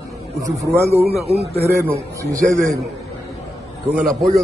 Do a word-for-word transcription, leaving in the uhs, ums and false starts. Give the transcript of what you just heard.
Usufruando una, un terreno sin ser de él, con el apoyo.